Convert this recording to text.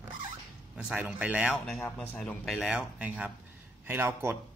เมื่อใส่ลงไปแล้วนะครับ เมื่อใส่ลงไปแล้วนะครับ ให้เรากด